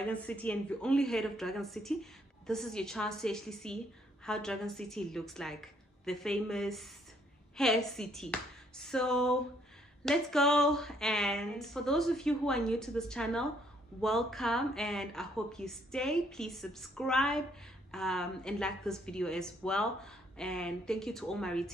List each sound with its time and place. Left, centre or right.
0.0 s a woman's voice: centre